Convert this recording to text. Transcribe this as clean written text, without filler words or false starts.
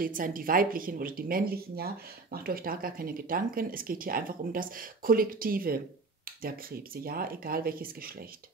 Sein, die weiblichen oder die männlichen, ja, macht euch da gar keine Gedanken. Es geht hier einfach um das Kollektive der Krebse, ja, egal welches Geschlecht.